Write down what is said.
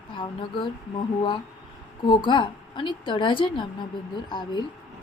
ભાવનગર, મહુવા, ઘોઘા અને તળાજા નામના બંદર આવેલ.